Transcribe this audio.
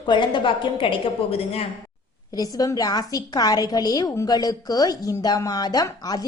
குழந்தை பாக்கியம் கிடைக்க போகுதுங்க. ரிஷபம் ராசிக்காரர்களே, உங்களுக்கு இந்த மாதம்